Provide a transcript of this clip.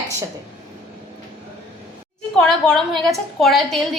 একসাথে। কড়া গরম হয়ে গেছে, কড়ায় তেল।